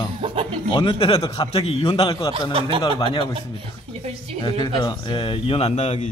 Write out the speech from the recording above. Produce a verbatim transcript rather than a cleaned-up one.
어느 때라도 갑자기 이혼당할 것 같다는 생각을 많이 하고 있습니다. 열심히 예, 그래서 노력하십시오. 예, 이혼 안 당하기.